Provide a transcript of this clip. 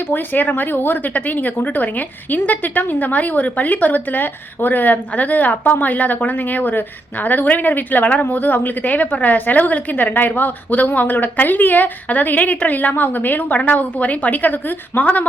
போய் சேர்ற மாதிரி ஒவ்வொரு திட்டத்தையும் நீங்கள் கொண்டுட்டு வரீங்க. இந்த திட்டம் இந்த மாதிரி ஒரு பள்ளி பருவத்தில் ஒரு அதாவது அப்பா அம்மா இல்லாத குழந்தைங்க ஒரு அதாவது உறவினர் வீட்டில் வளரும் போது அவங்களுக்கு தேவைப்படுற செலவுகளுக்கு இந்த 2000 ரூபாய் உதவும். அவங்களோட கல்வியை அதாவது இடைநிற்றல் இல்லாமல் அவங்க மேலும் 12ஆம் வகுப்பு வரையும் படிக்கிறதுக்கு மாதம்.